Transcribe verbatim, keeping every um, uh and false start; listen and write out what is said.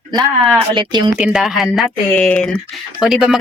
Na ulit yung tindahan natin. O di ba?